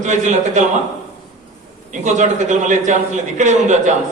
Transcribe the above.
వైద్యులు ఎత్తగలమా? ఇంకో చోట ఎత్తగలమా? లేదు, ఛాన్స్ లేదు. ఇక్కడే ఉంది ఆ ఛాన్స్.